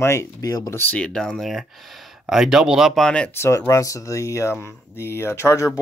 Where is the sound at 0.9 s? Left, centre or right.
Centre.